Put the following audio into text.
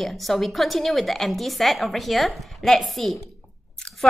So we continue with the empty set over here. Let's see. For